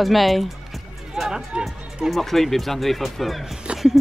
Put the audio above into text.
Was me. Is that enough? Yeah. All my clean bibs underneath her foot.